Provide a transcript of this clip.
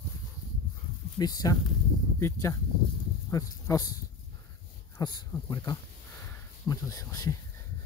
ビッシャ、ビッチャ、ハス、ハス、ハス、あ、これか。もうちょっとしてほしい。